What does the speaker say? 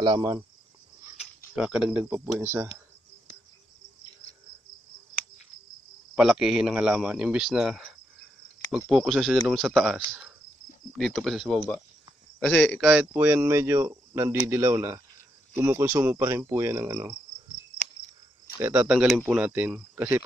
Halaman. Kakadagdag pa po yan sa palakihin ng halaman. Imbis na mag-focus na siya doon sa taas, dito pa siya sa baba. Kasi kahit po yan medyo nandidilaw na, kumukonsumo pa rin po yan ng ano. Kaya tatanggalin po natin. Kasi